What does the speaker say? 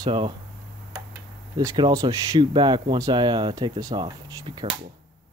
So this could also shoot back once I take this off. Just be careful.